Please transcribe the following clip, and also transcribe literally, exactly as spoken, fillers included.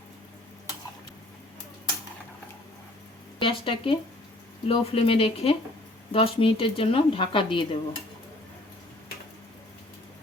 গ্যাসটাকে লো ফ্লেমে রেখে দশ মিনিটের জন্য ঢাকা দিয়ে দেব।